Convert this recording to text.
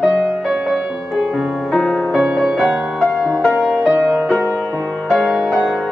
(no speech)